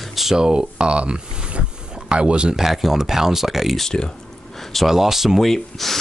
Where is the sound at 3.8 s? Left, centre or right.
Centre.